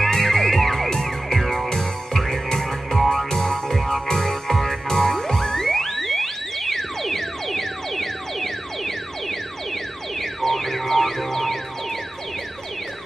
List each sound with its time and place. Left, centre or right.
0.0 s music: centre
10.4 s music: centre